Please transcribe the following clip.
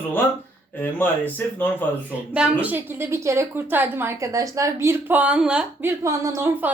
Olan maalesef norm fazlası olmuş olur. Ben bu şekilde bir kere kurtardım arkadaşlar. Bir puanla norm.